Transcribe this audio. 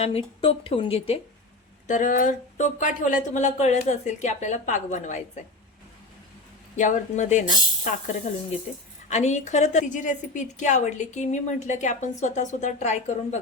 मी टोप ठेवून घेते. तर टोप का ठेवलाय तुम्हाला कळलंच असेल की आपल्याला पाक बनवायचा आहे. यावर मध्ये ना साखर घालून घेते. आणि खरं तर तिची रेसिपी इतकी आवडली की मी म्हटलं की आपण स्वतः स्वतः ट्राय करून बघ.